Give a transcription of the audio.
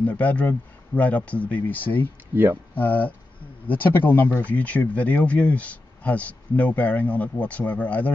Their bedroom right up to the BBC. Yeah. The typical number of YouTube video views has no bearing on it whatsoever either.